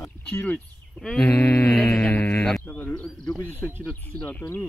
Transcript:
黄色い。だから60センチの土の後に。